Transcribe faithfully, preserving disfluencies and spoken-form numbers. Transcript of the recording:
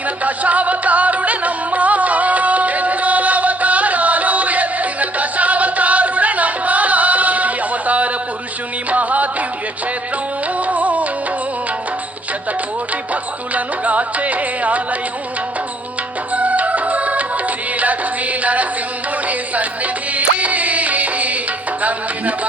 దశావతారుడనమ్మా. ఎన్నో అవతారాలు ఎత్తిన దశావతారుడనమ్మా. ఇది అవతార పురుషుని మహాదివ్య క్షేత్రం, శతకోటి భక్తులను గాచే ఆలయం. శ్రీ లక్ష్మీ నరసింహుని సన్నిధి నమ్మిన.